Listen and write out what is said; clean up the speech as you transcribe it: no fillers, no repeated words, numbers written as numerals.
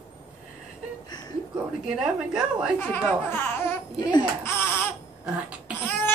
You're going to get up and go, ain't you, boy? Yeah.